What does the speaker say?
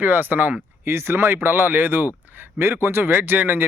వేస్తున్నాం, ఈ సినిమా ఇప్పుడు అలా లేదు, మీరు కొంచెం వెయిట్ చేయండి అని.